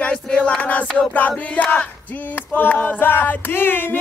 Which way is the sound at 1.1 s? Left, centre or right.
Centre.